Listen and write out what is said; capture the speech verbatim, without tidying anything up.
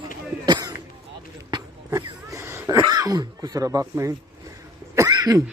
Kusura bakmayın.